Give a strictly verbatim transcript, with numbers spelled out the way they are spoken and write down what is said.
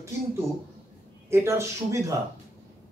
কিন্তু এটার সুবিধা।